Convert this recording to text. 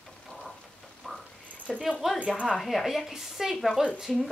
Så det er rød, jeg har her, og jeg kan se, hvad rød tænker.